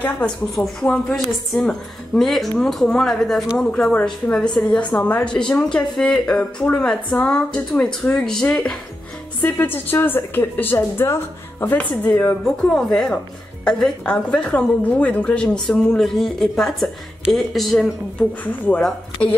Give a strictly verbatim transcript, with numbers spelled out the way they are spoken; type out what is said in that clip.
Parce qu'on s'en fout un peu, j'estime, mais je vous montre au moins l'aménagement. Donc là voilà, j'ai fait ma vaisselle hier, c'est normal. J'ai mon café euh, pour le matin, j'ai tous mes trucs, j'ai ces petites choses que j'adore. En fait c'est des euh, bocaux en verre avec un couvercle en bambou, et donc là j'ai mis semoule, riz et pâtes et j'aime beaucoup, voilà. Et